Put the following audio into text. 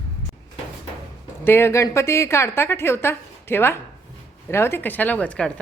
ते गणपती काढता का ठेवता? ठेवा, राहू दे, कशाला उगाच काढता.